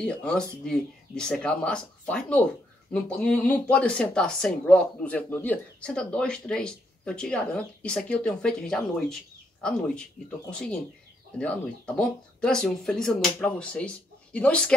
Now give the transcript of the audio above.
Antes de secar a massa, faz de novo. Não pode sentar 100 blocos, 200 no dia. Senta 2, 3. Eu te garanto. Isso aqui eu tenho feito, gente, à noite. À noite. E tô conseguindo. Entendeu? À noite, tá bom? Então assim, um feliz ano novo pra vocês. E não esquece.